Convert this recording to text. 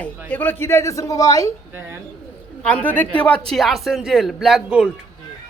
এগুলো কি দিয়েছেন গো ভাই? আমি তো দেখতে পাচ্ছি archangel black gold.